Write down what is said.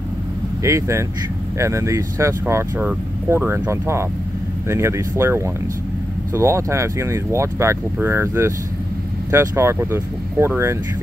Eighth inch, and then these test cocks are quarter inch on top. And then you have these flare ones. So a lot of times I've seen these Watts backflow preventers, this test cock with a quarter inch.